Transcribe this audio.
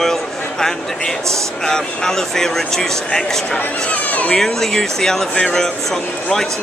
Oil and its aloe vera juice extract. We only use the aloe vera from right in